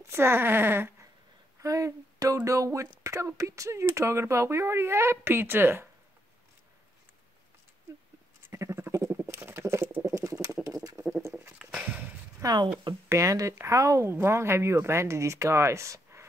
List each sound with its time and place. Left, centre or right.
0.0 s speech: right
1.6 s speech: right
8.5 s bird: right
10.0 s rodents: right
11.5 s a sound: centre
12.4 s speech: right
14.1 s speech: right